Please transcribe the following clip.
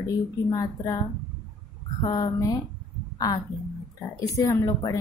You की मात्रा, ख में आ की मात्रा। इसे हम लोग पढ़ेंगे।